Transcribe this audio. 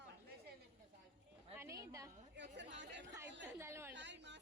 అని అయిపోయింది.